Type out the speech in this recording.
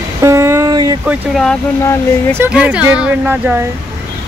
ये कोई चुरा तो ना ले, ये गिर ना जाए।